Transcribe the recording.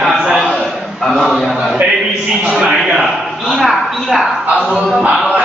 大声。 A、B、C 出哪一个？ B 啦 B 啦。他说。